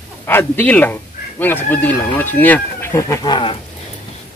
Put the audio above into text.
Ah, Dylan. Véngase pues, Dylan, no chinea.